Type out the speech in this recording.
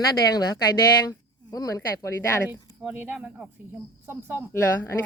หน้าแดงเหรอไก่แดงว่าเหมือนไก่ฟลอริดาเลย ฟลอริดามันออกสีส้มส้ม เหรออันนี้